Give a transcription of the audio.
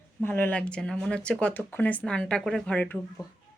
ভালো লাগছে না, মনে হচ্ছে কতক্ষণে স্নানটা করে ঘরে ঢুকবো।